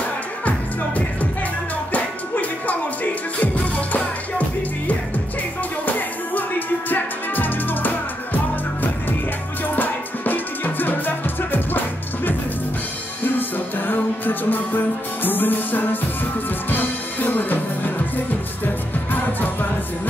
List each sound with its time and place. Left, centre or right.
1.9 s music: left
5.9 s music: left
9.8 s music: left
13.2 s music: left